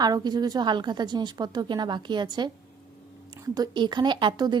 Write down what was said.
আরও কিছু কিছু হালখাতা জিনিসপত্র কেনা বাকি আছে। তো এখানে এত দেরি।